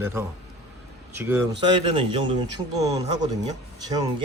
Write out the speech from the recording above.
그래서 지금 사이드는 이 정도면 충분하거든요. 채운 게.